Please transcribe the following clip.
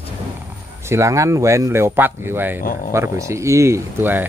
Silangan wine leopard gitu wae. Forbesii itu wae.